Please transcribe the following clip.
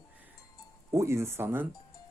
O insanın.